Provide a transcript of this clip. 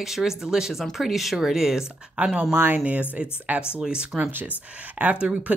Make sure it's delicious. I'm pretty sure it is. I know mine is. It's absolutely scrumptious. After we put